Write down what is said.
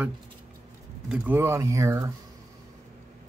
Put the glue on here.